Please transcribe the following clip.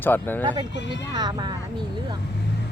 ช็อตนั้นนะ ถ้าเป็นคุณพิธามานะมีเรื่อง